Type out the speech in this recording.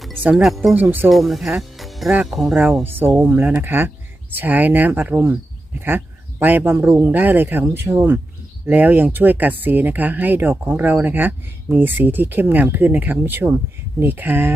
สำหรับต้นโทรมๆนะคะ รากของเราโทรมแล้วนะคะ ใช้น้ำอารมณ์นะคะ ไปบำรุงได้เลยค่ะคุณผู้ชม แล้วยังช่วยกัดสีนะคะ ให้ดอกของเรานะคะ มีสีที่เข้มงามขึ้นนะคะคุณผู้ชมนี่ค่ะ